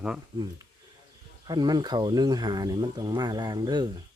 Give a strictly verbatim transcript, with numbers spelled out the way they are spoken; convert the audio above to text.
เนาะ อืม ขั้นมันเข่าหนึ่งหาเนี่ยมันต้องมาลางเด้อ